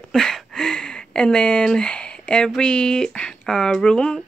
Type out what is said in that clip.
And then every room